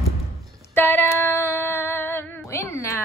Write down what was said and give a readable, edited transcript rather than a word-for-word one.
¡Tarán! Buena.